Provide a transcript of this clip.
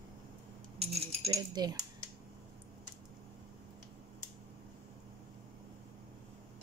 Hindi pwede.